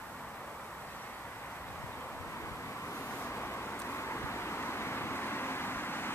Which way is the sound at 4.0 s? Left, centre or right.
Left.